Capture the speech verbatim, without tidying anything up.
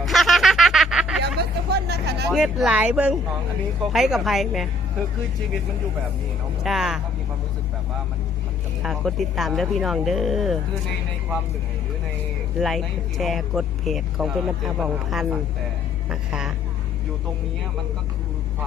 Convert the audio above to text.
เดี๋ยวเมื่อทุกคนนะคะนะ เงือดไหลายเบิ่ง น้องอันนี้ก็ ไผกับไผแหม่ คือคือชีวิตมันอยู่แบบนี้เนาะ จ้า ก็มีความรู้สึกแบบว่ามันมันจะมี ฝากกดติดตามเด้อพี่น้องเด้อ คือในในความเหนื่อยหรือใน ไลค์กดแชร์กดเพจของเพชรนภาบองพันธ์ แต่ นะคะ อยู่ตรงนี้มันก็คือความ